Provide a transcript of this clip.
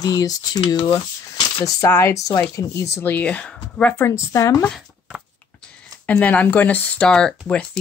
These to the side so I can easily reference them. And then I'm going to start with